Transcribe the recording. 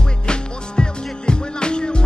With it or still get it when I kill.